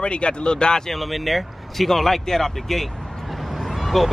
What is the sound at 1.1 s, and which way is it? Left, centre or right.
Speech, centre.